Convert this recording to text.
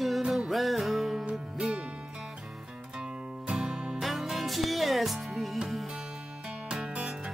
Around with me. And then she asked me.